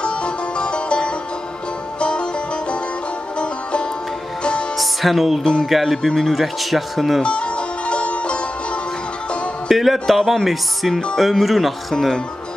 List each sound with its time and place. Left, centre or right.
0.0 s music: left
4.4 s music: left
4.7 s music: centre
5.4 s speech: left
5.7 s speech: centre
7.2 s music: left
9.7 s a man's voice: centre
11.9 s speech: centre